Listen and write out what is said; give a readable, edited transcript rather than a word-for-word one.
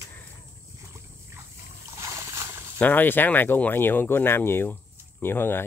Nó nói sáng nay của ngoại nhiều hơn của Nam nhiều, nhiều hơn rồi.